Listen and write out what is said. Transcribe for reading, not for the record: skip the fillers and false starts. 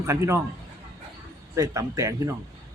กันพี่น้อง ได้ตำแตงพี่น้อง